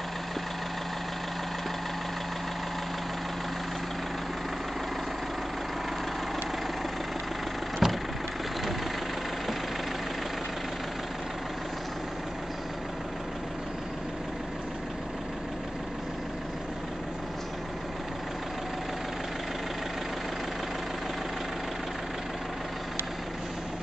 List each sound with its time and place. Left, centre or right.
7.8 s vehicle: centre